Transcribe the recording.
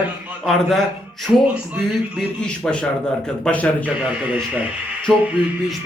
Arda çok büyük bir iş başardı, başaracak arkadaşlar. Çok büyük bir iş.